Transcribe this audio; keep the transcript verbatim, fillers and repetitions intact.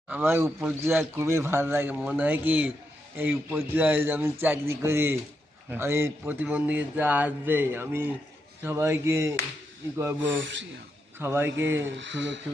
আমার উপজেলা খুবই ভালো লাগে, মনে হয় কি এই উপজেলায় আমি চাকরি করি, আমি প্রতিবন্ধীরা আসবে, আমি সবাইকে কী করবো, সবাইকে সুযোগ।